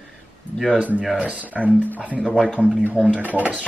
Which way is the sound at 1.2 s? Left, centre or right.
Right.